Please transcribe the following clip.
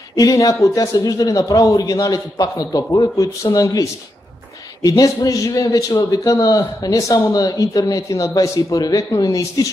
Или някои от тях са виждали направо оригиналите пак на топове, които са на английски. И днес, понеже живеем вече в века не само на интернет и на 21 век, но и на изтичане.